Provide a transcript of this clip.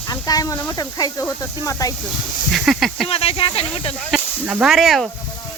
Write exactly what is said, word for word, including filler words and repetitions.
आणि काय म्हण मटण खायचं होतं सीमाताईचं, सीमाताईच्या हाताने मटण. ना भारी आहे हो.